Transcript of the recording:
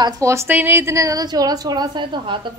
हाथ पहुंचता ही नहीं, इतने ज़्यादा चौड़ा चौड़ा सा है तो हाथ अब।